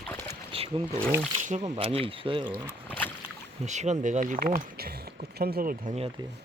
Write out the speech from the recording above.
지금도 치석은 많이 있어요. 시간 내가지고 자꾸 참석을 다녀야 돼요.